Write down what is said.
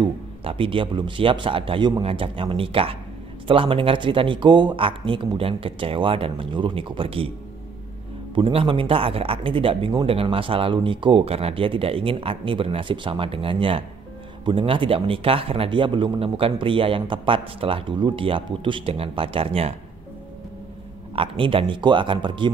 Tapi dia belum siap saat Dayu mengajaknya menikah. Setelah mendengar cerita Niko, Agni kemudian kecewa dan menyuruh Niko pergi. Bu Nengah meminta agar Agni tidak bingung dengan masa lalu Niko karena dia tidak ingin Agni bernasib sama dengannya. Bu Nengah tidak menikah karena dia belum menemukan pria yang tepat setelah dulu dia putus dengan pacarnya. Agni dan Niko akan pergi.